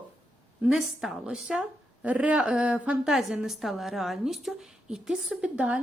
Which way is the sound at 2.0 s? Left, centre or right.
Right.